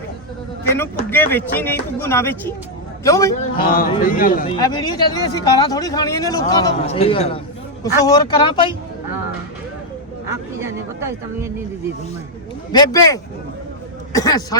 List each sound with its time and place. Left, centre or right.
0.8 s speech: centre
3.6 s speech: left
4.5 s speech: centre
10.2 s speech: centre
12.7 s speech: centre